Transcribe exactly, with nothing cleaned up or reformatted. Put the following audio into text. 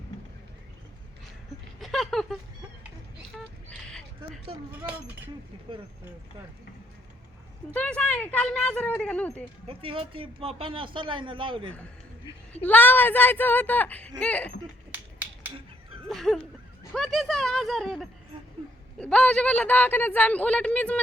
चल चल, राहू दे, ठेवते परत काढ. तुम्ही सांगा, काल मी आजारी होते का नव्हते? होती होती, प- पन्नास सलाईन लावले. लावाय जायचं होतं की होतीच आजारी. भाऊजी म्हणलं दवाखान्यात जा, उलट मीच.